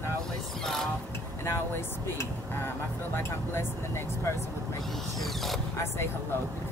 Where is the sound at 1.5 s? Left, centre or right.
Left.